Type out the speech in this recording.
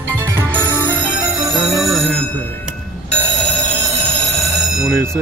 Got another hand pay. 26.